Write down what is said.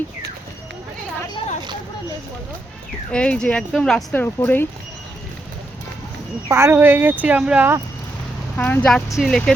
এই যে একদম রাস্তার ওপরেই পার হয়ে গেছি আমরা, যাচ্ছি লেকের।